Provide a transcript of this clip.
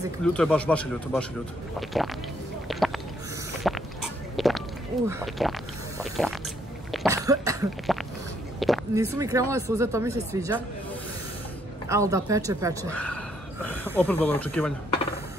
Ljuto je baš, baš je ljuto, baš je ljuto. Nisu mi krenule suze, to mi se sviđa. Al da peče, peče. Opravdalo je očekivanja.